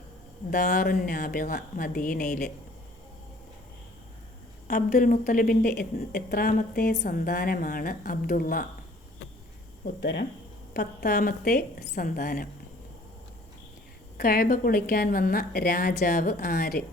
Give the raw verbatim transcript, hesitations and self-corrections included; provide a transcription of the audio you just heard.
ദാറുന്നാബിഗ, മദീനയിൽ. അബ്ദുൽ മുത്തലിബിന്റെ എത്രാമത്തെ സന്താനമാണ് അബ്ദുള്ള? ഉത്തരം പത്താമത്തെ സന്താനം. കഅബ പൊളിക്കാൻ വന്ന രാജാവ് ആര്?